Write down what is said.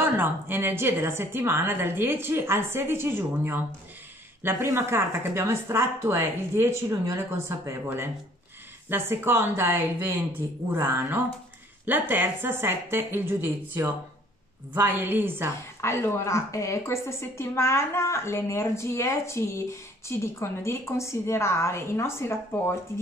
Buongiorno, energie della settimana dal 10 al 16 giugno. La prima carta che abbiamo estratto è il 10, l'unione consapevole. La seconda è il 20, Urano. La terza, 7, il giudizio. Vai Elisa. Allora, questa settimana le energie ci dicono di riconsiderare i nostri rapporti, di